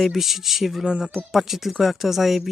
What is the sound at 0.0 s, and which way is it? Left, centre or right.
Speech, centre.